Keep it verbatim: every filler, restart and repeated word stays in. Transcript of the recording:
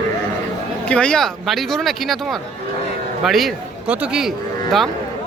কি ভাইয়া, বাড়ির গরু না কিনা তোমার? বাড়ির। কত কি দাম?